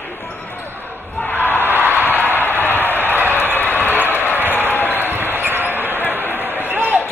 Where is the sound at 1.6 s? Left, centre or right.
Right.